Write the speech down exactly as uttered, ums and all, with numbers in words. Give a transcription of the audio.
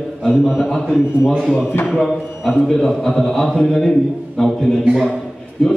Lazima ataathiri mfumo wake wa fikra, lazima pia ataathiri na nini na utendaji wake. Yote.